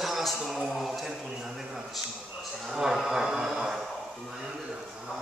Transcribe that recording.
剥がすともう店舗にならなくなってしまうからさ。はい。本当悩んでるな。